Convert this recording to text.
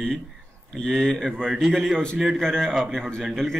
ये vertically oscillate कर रहा है, आपने हॉरिजॉन्टल के।